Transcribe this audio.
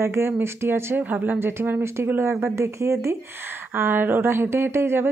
ব্যাগে মিষ্টি আছে, ভাবলাম জেঠিমার মিষ্টিগুলো একবার দেখিয়ে দিই। আর ওরা হেঁটে হেঁটেই যাবে।